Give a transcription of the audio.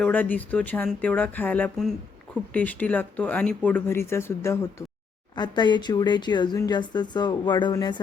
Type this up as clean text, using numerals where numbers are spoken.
जेवढा दिसतो छान तेवढा खायला पण खूप टेस्टी लागतो आणि पोटभरीचा सुद्धा होतो. आता या चिवड्याची अजून जास्त चव वाढवण्यासाठी.